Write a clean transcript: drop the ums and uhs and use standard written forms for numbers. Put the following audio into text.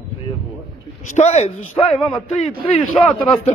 Šta je vama? Tri šatora ste.